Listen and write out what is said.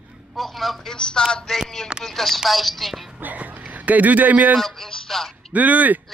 Volg me op Insta, Damien.s15. Oké, doei Damien. Op Insta. Doei doei.